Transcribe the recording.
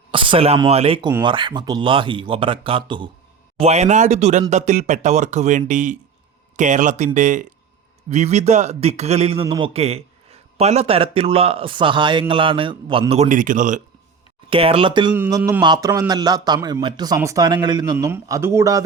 അസ്സലാമു അലൈക്കും വറഹ്മത്തുള്ളാഹി വബറകാതുഹു. വയനാട് ദുരന്തത്തിൽപ്പെട്ടവർക്ക് വേണ്ടി കേരളത്തിന്റെ വിവിധ ദിക്കുകളിൽ നിന്നുമൊക്കെ പലതരത്തിലുള്ള സഹായങ്ങളാണ് വന്നുകൊണ്ടിരിക്കുന്നത്. കേരളത്തിൽ നിന്നും മാത്രമെന്നല്ല, മറ്റു സംസ്ഥാനങ്ങളിൽ നിന്നും അതുകൂടാതെ.